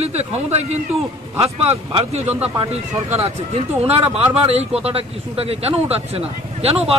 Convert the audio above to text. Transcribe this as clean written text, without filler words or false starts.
দিল্লিতে ক্ষমতায় কিন্তু ভাজপা, ভারতীয় জনতা পার্টির সরকার আছে, কিন্তু ওনারা বারবার এই কথাটা, ইস্যুটাকে কেন উঠাচ্ছে না? কেন?